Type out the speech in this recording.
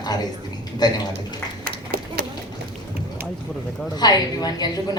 ಹಾರೈಸ್ತೀನಿ. ಧನ್ಯವಾದಗಳು. Hi everyone, ಎಲ್ರಿಗೂ.